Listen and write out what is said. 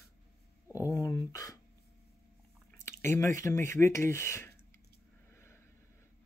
Und ich möchte mich wirklich